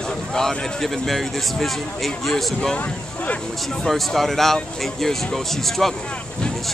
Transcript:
God had given Mary this vision 8 years ago. And when she first started out 8 years ago, she struggled. And she